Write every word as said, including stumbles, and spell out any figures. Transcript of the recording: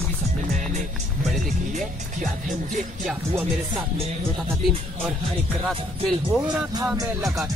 सपने मैंने बड़े देख लिए, याद है मुझे क्या हुआ मेरे साथ में। रोता था दिन और हर एक रात, फेल हो रहा था मैं लगातार।